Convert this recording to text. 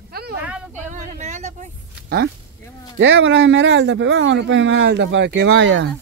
Vamos, pues, Esmeralda, pues. ¿Ah? Llevamos las esmeraldas, pues vámonos, pues, Esmeralda, para que vaya.